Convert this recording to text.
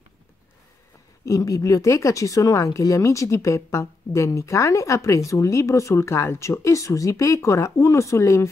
In biblioteca ci sono anche gli amici di Peppa. Danny Cane ha preso un libro sul calcio e Susy Pecora uno sulle